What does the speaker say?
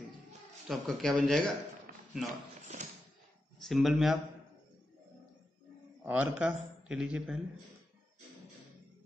तो आपका क्या बन जाएगा? Not. Symbol में आप और का ले लीजिए पहले।